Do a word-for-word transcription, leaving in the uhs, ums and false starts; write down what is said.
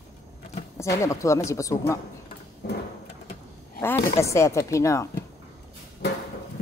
ใส่เรื่องบักถั่วมันสิบ่สุกเนาะ ป้าเป็นตาแซ่บแท้พี่น้อง